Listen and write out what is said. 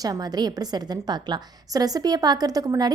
மாதிரி எப்படி செய்கிறதுன்னு பார்க்கலாம். ஸோ ரெசிபியை பார்க்குறதுக்கு முன்னாடி